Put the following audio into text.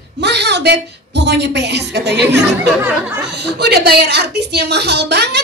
Mahal, Beb. Pokoknya PS katanya gitu. Udah bayar artisnya mahal banget.